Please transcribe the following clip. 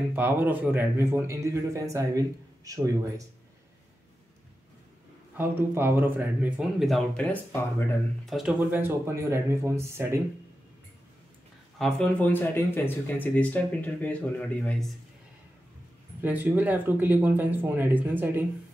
Power off your Redmi phone. In this video friends, I will show you guys how to power off Redmi phone without press power button. First of all friends, open your Redmi phone setting. After on phone setting friends, you can see this type interface on your device. Friends, you will have to click on friends phone additional setting.